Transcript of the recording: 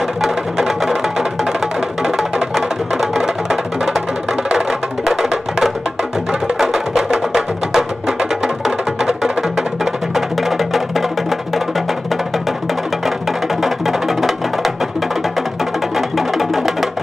(no speech)